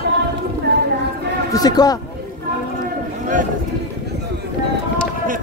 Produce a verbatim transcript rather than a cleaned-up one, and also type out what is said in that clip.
Tu sais quoi?